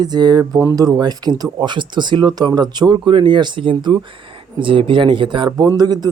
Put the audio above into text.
যে বন্ধুর ওয়াইফ কিন্তু অসুস্থ ছিল, তো আমরা জোর করে নিয়ে আসছি কিন্তু যে বিরিয়ানি খেতে। আর বন্ধু কিন্তু